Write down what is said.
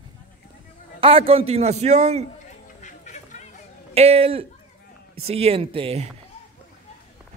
A continuación, el siguiente.